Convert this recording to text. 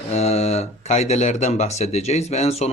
kaidelerden bahsedeceğiz ve en son.